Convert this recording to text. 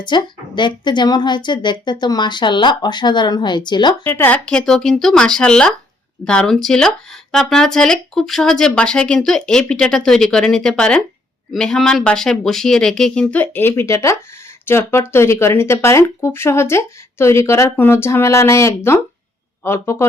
দেখতে যেমন হয়েছে, দেখতে তো মাশাআল্লাহ অসাধারণ হয়েছিল। এটা খেতেও কিন্তু মাশাআল্লাহ দারুণ ছিল। তো আপনারা চাইলে খুব সহজে বাসায় কিন্তু এই পিঠাটা তৈরি করে নিতে পারেন। মেহমান বাসায় বসিয়ে রেখে কিন্তু এই পিঠাটা চটপট তৈরি করে নিতে পারেন। খুব সহজে তৈরি করার কোনো ঝামেলা নাই, একদম অল্প।